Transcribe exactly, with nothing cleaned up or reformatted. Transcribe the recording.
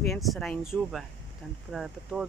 Evento será em Juba, portanto, para, para todos.